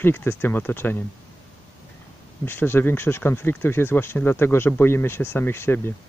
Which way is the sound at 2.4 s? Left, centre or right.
Left.